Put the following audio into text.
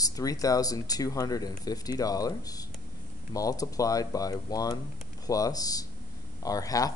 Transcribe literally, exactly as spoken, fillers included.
three thousand two hundred fifty dollars multiplied by one plus our half.